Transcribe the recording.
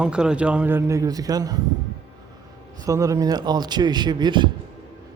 Ankara camilerinde gözüken sanırım yine alçı işi bir.